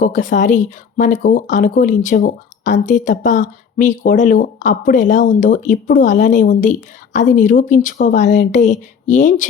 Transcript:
ఒక్కొక్కసారి మనకు అనుకూలించవు. అంతే తప్ప మీ కోడలు అప్పుడు ఎలా ఉందో ఇప్పుడు అలానే ఉంది. అది నిరూపించుకోవాలంటే ఏం